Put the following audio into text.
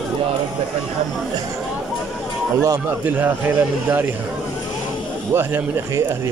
يا رب لك الحمد. اللهم أبدلها خيرا من دارها وأهلها من أخي أهلها.